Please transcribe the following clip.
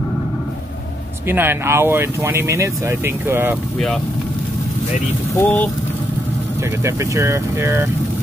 It's been an hour and 20 minutes. I think we are ready to pull. Check the temperature here.